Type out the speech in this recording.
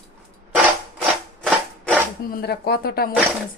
দেখুন বন্ধুরা কতটা মরচে হয়েছে।